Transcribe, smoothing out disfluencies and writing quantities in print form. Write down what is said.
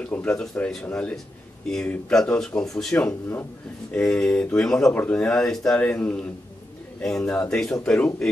Con platos tradicionales y platos con fusión, ¿no? Tuvimos la oportunidad de estar en Taste of Perú.